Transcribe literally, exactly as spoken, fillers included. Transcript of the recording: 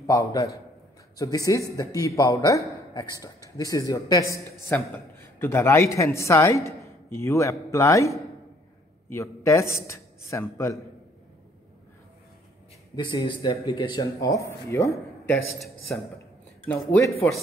Powder. So this is the tea powder extract. This is your test sample. To the right hand side, you apply your test sample. This is the application of your test sample. Now wait for